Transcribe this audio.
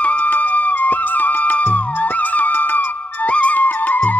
(no speech)